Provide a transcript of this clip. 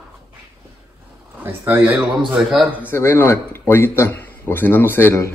Ahí está, y ahí lo vamos a dejar. Ahí se ve en la ollita cocinándose el